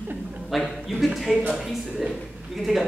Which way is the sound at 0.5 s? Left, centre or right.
Centre.